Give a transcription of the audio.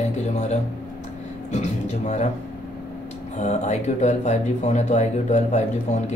कि जो हमारा iQOO 12 5G phone है, तो iQOO 12 5G phone की।